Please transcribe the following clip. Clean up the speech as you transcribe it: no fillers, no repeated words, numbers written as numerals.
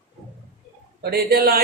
ನೋಡಿ, ಇದೆಲ್ಲ.